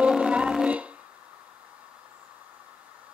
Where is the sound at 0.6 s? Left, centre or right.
Right.